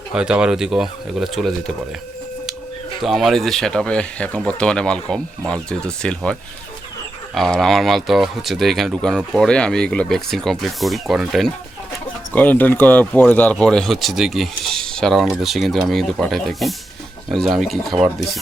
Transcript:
হয়তো আবার ওদিকেও এগুলো চলে যেতে পারে। তো আমার এই যে সেট আপে এখন বর্তমানে মাল কম, মাল যেহেতু সেল হয়, আর আমার মাল তো হচ্ছে যে এখানে ঢুকানোর পরে আমি এগুলো ভ্যাকসিন কমপ্লিট করি, কোয়ারেন্টাইন করার পরে তারপরে হচ্ছে যে কি সারা বাংলাদেশে কিন্তু আমি কিন্তু পাঠাই থাকি। যে আমি কি খাবার দিচ্ছি।